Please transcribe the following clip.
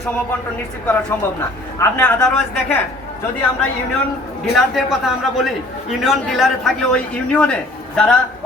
সমবন্টন নিশ্চিত করা সম্ভব না। আপনি আদারওয়াইজ দেখেন, যদি আমরা ইউনিয়ন ডিলারদের কথা আমরা বলি, ইউনিয়ন ডিলারে থাকলে ওই ইউনিয়নে যারা